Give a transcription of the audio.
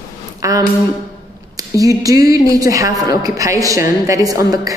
You do need to have an occupation that is on the